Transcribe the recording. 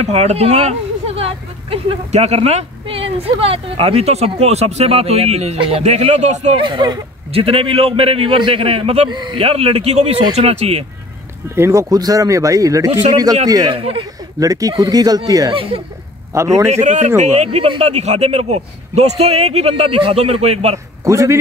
फाड़ दूंगा। क्या करना? अभी तो सबको सबसे बात होगी। देख लो दोस्तों, जितने भी लोग मेरे व्यूअर देख रहे हैं, मतलब यार लड़की को भी सोचना चाहिए। इनको खुद शर्म नहीं है भाई, लड़की की भी गलती है, लड़की खुद की गलती है। अब रोने से कुछ नहीं होगा। एक भी बंदा दिखा दे मेरे को दोस्तों, एक भी बंदा दिखा दो मेरे को एक बार। कुछ भी।